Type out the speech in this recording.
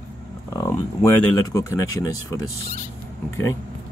where the electrical connection is for this. Okay.